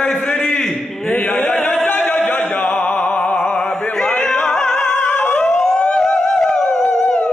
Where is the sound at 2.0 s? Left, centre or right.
Left.